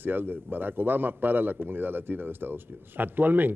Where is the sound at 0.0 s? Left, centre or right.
Right.